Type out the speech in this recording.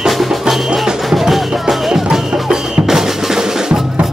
(no speech)